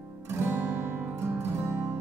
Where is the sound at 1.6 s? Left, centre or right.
Right.